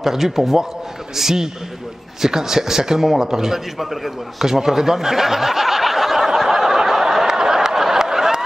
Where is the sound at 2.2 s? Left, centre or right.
Centre.